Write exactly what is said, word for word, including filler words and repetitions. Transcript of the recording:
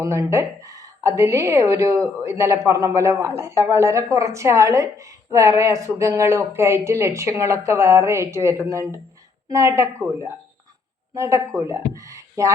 പോകുന്നുണ്ട്. അതിൽ ഒരു ഇന്നലെ പറഞ്ഞ പോലെ വളരെ വളരെ കുറച്ചാൾ വേറെ അസുഖങ്ങളൊക്കെ ആയിട്ട് ലക്ഷ്യങ്ങളൊക്കെ വേറെ ആയിട്ട് വരുന്നുണ്ട്. നടക്കൂല, നടക്കൂല. ഞാൻ.